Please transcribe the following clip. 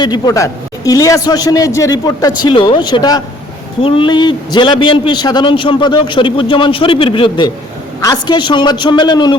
Reporter Ilias হোসেনের যে রিপোর্টটা ছিল সেটা ফুললি জেলা বিএনপির সাধারণ সম্পাদক শরীফুজ্জামান শরীফের বিরুদ্ধে। আজকে সংবাদ সম্মেলন উনি